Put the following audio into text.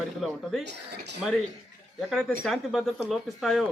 పరిధిలో ఉంటుంది. మరి ఎక్కడైతే శాంతి భద్రతలు లోపిస్తాయో.